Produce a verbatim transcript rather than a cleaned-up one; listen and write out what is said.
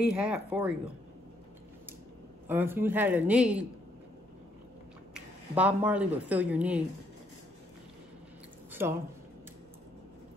He had for you. Or if you had a need, Bob Marley would fill your need. So.